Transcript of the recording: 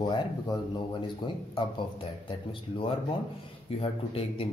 Square, because no one is going above that. That means lower bound, you have to take the.